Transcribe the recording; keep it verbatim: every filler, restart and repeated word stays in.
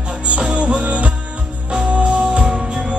I true and for you.